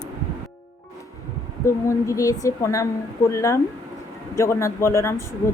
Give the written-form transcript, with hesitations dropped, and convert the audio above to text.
তো মন্দিরে এসে প্রণাম করলাম জগন্নাথ বলরাম।